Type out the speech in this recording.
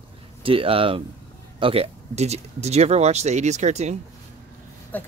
Did you ever watch the 80s cartoon? Like